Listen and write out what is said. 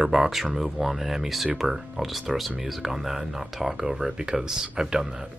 Box removal on an ME Super. I'll just throw some music on that and not talk over it because I've done that.